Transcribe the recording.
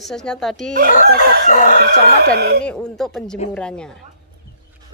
Prosesnya tadi kita saksikan bersama dan ini untuk penjemurannya.